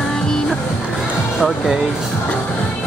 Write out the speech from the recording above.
Okay.